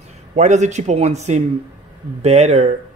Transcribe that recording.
Why does the cheaper one seem better?